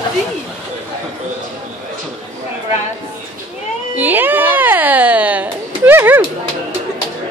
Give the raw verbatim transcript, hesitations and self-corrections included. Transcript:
Congrats. Yeah! Woohoo!